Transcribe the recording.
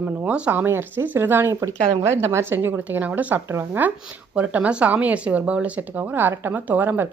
பண்ணுவோம். சாமை அரிசி சிறுதானியம் பிடிக்காதவங்கள இந்த மாதிரி செஞ்சு கொடுத்தீங்கன்னா கூட சாப்பிட்ருவாங்க. ஒரு டம்ளர் சாமை அரிசி ஒரு பவுலில் சேர்த்துக்கோங்க. ஒரு அரை டம்ளர் துவரம்பருப்பு.